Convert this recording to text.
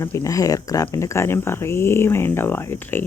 പിന്നെ ഹെയർ ക്രാപ്പിന്റെ കാര്യം പറയേ വേണ്ട. വൈഡ്.